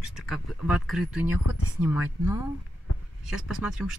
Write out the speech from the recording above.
Что как бы в открытую неохота снимать, но сейчас посмотрим, что.